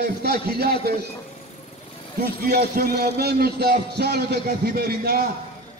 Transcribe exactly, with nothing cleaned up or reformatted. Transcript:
επτά χιλιάδες, τους διασωληνωμένους να αυξάνονται καθημερινά.